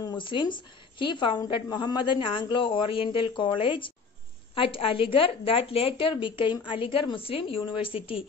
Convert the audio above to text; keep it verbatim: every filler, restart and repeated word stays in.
Muslims. He founded Mohammedan Anglo Oriental College at Aligarh that later became Aligarh Muslim University.